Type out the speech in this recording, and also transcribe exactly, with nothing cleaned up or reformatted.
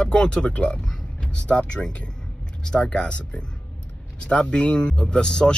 Stop going to the club. Stop drinking. Start gossiping. Stop being the social.